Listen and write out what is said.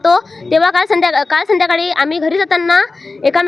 तो तेव्हा काल संध्याकाळी आम्ही घरी जाताना एका.